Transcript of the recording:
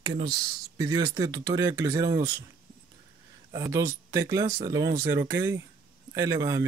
Que nos pidió este tutorial que lo hiciéramos a dos teclas. Lo vamos a hacer, ok. Ahí le va.